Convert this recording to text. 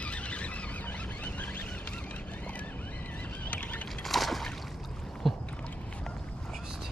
Just.